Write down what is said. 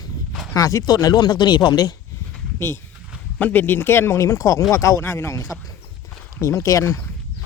50ต้นนะรวมทั้งตัวนี้พร้อมเด้ นี่ มันเป็นดินแกนหมองนี่มันขอกงัวเก่านะพี่น้องนี่ครับ นี่มันแกน